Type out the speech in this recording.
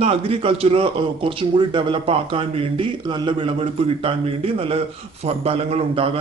Agriculture കുറച്ചും കൂടി develop ആക്കാൻ വേണ്ടി, നല്ല വിളവെടുപ്പ് കിട്ടാൻ വേണ്ടി, നല്ല ഫലങ്ങൾ ഉണ്ടാകാൻ.